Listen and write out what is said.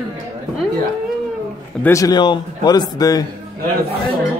قديش اليوم؟ What is today?